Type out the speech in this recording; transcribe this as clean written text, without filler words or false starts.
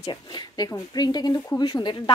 দেখুন প্রিন্টটা কিন্তু খুবই সুন্দর। এটার।